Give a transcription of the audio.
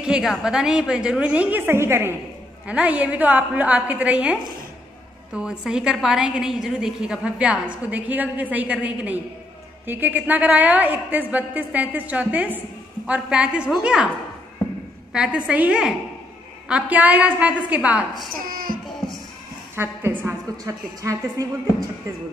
देखिएगा, पता नहीं, जरूरी नहीं कि सही करें, है ना, ये भी तो आपकी तरह ही है, तो सही कर पा रहे हैं कि नहीं जरूर देखिएगा। भव्या इसको देखिएगा कि सही कर रहे हैं कि नहीं। ठीक है, कितना कराया? 31, 32, 33, 34 और 35 हो गया। 35 सही है। अब क्या आएगा इस 35 के बाद? 36। हाँ, इसको 36, 36 नहीं बोलते, 36 बोलते।